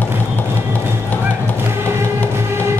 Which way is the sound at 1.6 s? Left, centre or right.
Right.